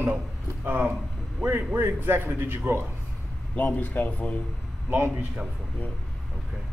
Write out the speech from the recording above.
Know, where exactly did you grow up? Long Beach, California. Long Beach, California. Yeah. Okay.